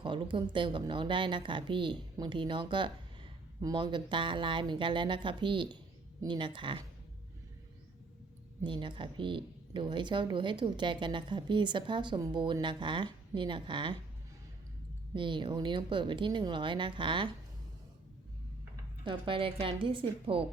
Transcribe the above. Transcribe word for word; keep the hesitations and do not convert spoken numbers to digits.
ขอรูปเพิ่มเติมกับน้องได้นะคะ พี่บางทีน้องก็ มองจนตาลายเหมือนกันแล้วนะคะ พี่ นี่นะคะ นี่นะคะพี่ดูให้ชอบดูให้ถูกใจกันนะคะ พี่สภาพสมบูรณ์นะคะ นี่นะคะ นี่องค์นี้ต้องเปิดไปที่หนึ่งร้อยนะคะ ต่อไปรายการที่สิบหก